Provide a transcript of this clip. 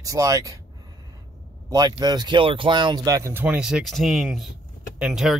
It's like those killer clowns back in 2016 interrogating.